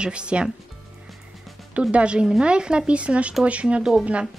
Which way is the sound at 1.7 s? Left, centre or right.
Right.